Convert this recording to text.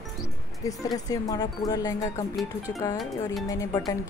इस तरह से हमारा पूरा लहंगा कंप्लीट हो चुका है और ये मैंने बटन।